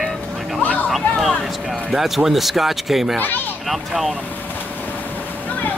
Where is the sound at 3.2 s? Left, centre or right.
Left.